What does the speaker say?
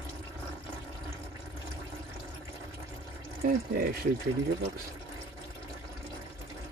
Yeah, actually pretty gearbox.